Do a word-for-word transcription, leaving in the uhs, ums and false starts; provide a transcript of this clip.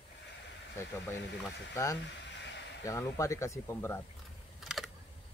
Saya coba ini dimasukkan. Jangan lupa dikasih pemberat.